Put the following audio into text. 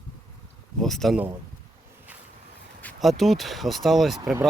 Восстановимо. А тут осталось прибрати.